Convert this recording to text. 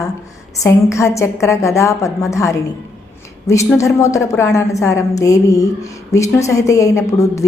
శంఖ చక్ర గదా పద్మధారిణి. విష్ణు ధర్మోత్తర పురాణానుసారం దేవి విష్ణు సహిత అయినప్పుడు.